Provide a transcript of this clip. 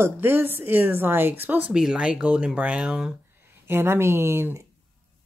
Look, this is like supposed to be light golden brown. And I mean,